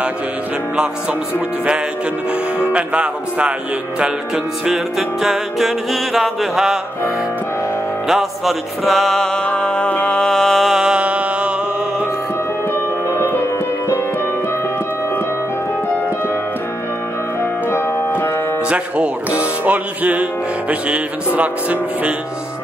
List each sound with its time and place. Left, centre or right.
2.7 s speech: centre
4.6 s music: centre
8.1 s music: centre
9.5 s music: left
10.1 s music: centre
10.9 s music: right
13.1 s music: left
17.6 s keyboard: left
18.7 s music: centre
20.9 s speech: right